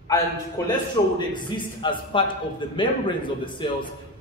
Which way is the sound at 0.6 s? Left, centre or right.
Centre.